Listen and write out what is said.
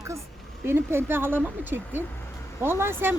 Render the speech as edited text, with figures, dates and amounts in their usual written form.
Kız benim pembe halama mı çektin? Vallahi sen.